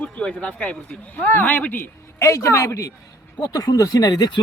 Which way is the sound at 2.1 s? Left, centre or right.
Left.